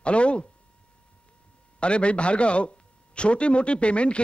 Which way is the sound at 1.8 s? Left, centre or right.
Left.